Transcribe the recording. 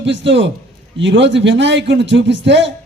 చూపిస్తూ ఈరోజు వినాయకుడిని చూపిస్తే.